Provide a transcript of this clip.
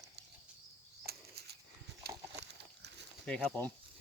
โอเคครับผม